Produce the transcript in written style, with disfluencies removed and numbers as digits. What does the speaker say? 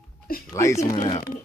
Lights went out.